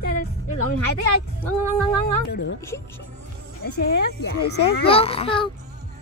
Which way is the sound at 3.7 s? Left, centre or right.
Left.